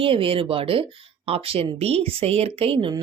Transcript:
வேறுபாடு. Option B செயற்கை.